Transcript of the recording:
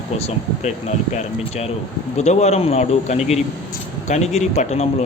కోసం ప్రయత్నాలు ప్రారంభించారు. బుధవారం నాడు కనిగిరి పట్టణంలో.